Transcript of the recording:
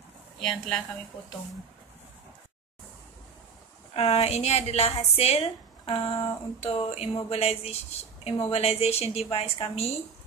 Yang telah kami potong. Ini adalah hasil untuk immobilization device kami.